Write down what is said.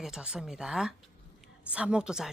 좋습니다. 삽목도 잘.